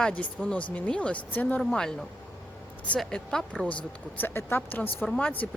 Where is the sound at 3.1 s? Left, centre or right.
Centre.